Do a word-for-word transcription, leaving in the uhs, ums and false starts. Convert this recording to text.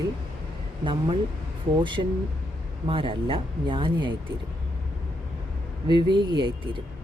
നമ്മൾ ഭോഷന്മാരല്ല, ജ്ഞാനിയായിത്തീരും, വിവേകിയായിത്തീരും.